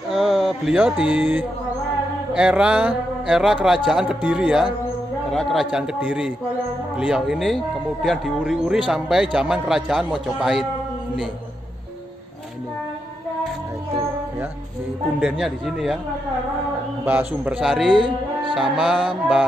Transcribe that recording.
Beliau di era Kerajaan Kediri ya, era Kerajaan Kediri. Beliau ini kemudian diuri-uri sampai zaman Kerajaan Mojopahit ini. Nah, ini. Nah, itu ya, di pundennya di sini ya. Mbah Sumbersari sama Mbah